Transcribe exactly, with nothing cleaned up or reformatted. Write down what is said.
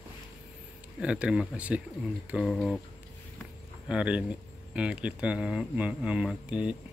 Ya, terima kasih untuk hari ini. Nah, kita mengamati.